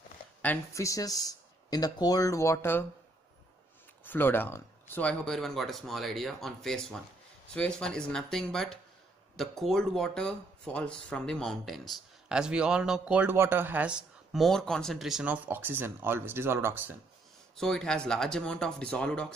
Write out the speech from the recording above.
And fishes in the cold water flow down. So I hope everyone got a small idea on phase 1. So phase 1 is nothing but the cold water falls from the mountains. As we all know, cold water has more concentration of oxygen, always dissolved oxygen. So it has large amount of dissolved oxygen.